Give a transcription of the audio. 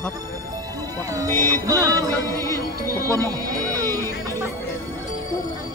Kukuha mo.